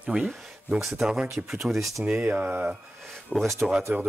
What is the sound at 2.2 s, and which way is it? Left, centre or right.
Speech, right.